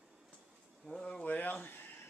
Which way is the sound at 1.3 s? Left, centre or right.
Left.